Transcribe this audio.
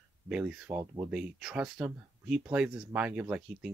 Bailey's fault. Will they trust him? He plays his mind games like he thinks.